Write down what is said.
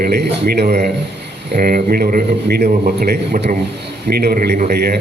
மீனவ மக்களே மற்றும் மீனவர்களினுடைய.